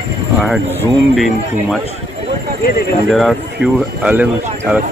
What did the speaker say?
I had zoomed in too much, and there are few elephants.